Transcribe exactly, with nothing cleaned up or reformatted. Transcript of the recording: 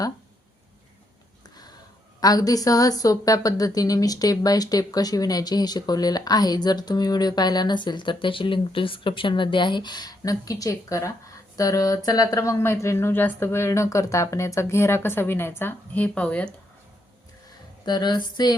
अगदी सहज सोप्या पद्धतीने मी step by step कशी विणायची हे शिकवलेलं आहे. जर तुम्ही व्हिडिओ पाहिला नसेल तर त्याची लिंक डिस्क्रिप्शनमध्ये आहे, नक्की चेक करा. तर चला तर मग मैत्रिणींनो, जास्त वेळ न करता आपण याचा घेरा कसा विणायचा हे पाहूयात. तर सेम.